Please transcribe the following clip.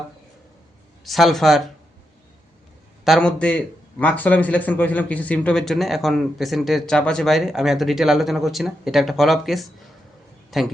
Sulphur. তার মধ্যে merc sol আমি সিলেকশন করেছিলাম কিছু সিমটমের জন্য। এখন পেশেন্টের চাপ আছে বাইরে, আমি এত ডিটেল আলোচনা করছি না। এটা একটা follow up case. Thank you.